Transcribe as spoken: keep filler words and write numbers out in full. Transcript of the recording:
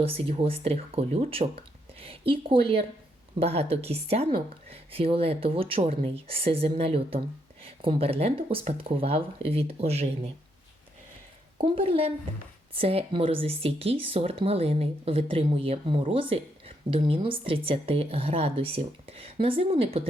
Досить гострих колючок і колір багато кістянок фіолетово-чорний з сизим нальотом. Кумберленд успадкував від ожини. Кумберленд – це морозостійкий сорт малини, витримує морози до мінус тридцяти градусів. На зиму не потребує.